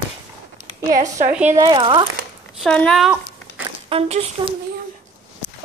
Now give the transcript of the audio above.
Yeah, so here they are. So now I'm just going to be.